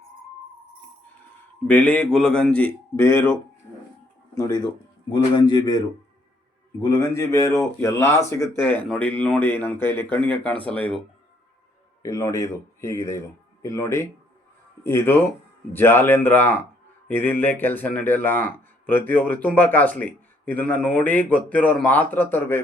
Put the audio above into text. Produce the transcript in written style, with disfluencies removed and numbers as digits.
ಬಿಳಿ ಗುಲಗಂಜಿ ಬೇರು ನೋಡಿ, ಇದು ಗುಲಗಂಜಿ ಬೇರು. ಗುಲಗಂಜಿ ಬೇರು ಎಲ್ಲ ಸಿಗುತ್ತೆ ನೋಡಿ. ಇಲ್ಲಿ ನೋಡಿ, ನನ್ನ ಕೈಲಿ ಕಣ್ಣಿಗೆ ಕಾಣಿಸಲ್ಲ ಇದು. ಇಲ್ಲಿ ನೋಡಿ, ಇದು ಹೀಗಿದೆ ಇದು. ಇಲ್ಲಿ ನೋಡಿ, ಇದು ಜಾಲೇಂದ್ರ. ಇದಿಲ್ಲದೆ ಕೆಲಸ ನಡೆಯಲ್ಲ. ಪ್ರತಿಯೊಬ್ಬರು ತುಂಬ ಕಾಸ್ಟ್ಲಿ. ಇದನ್ನು ನೋಡಿ ಗೊತ್ತಿರೋರು ಮಾತ್ರ ತರಬೇಕು.